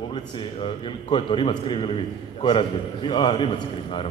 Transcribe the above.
Republici. Ili, ko je to, Rimac kriv ili vi? Ko je radio? A, Rimac je kriv, naravno.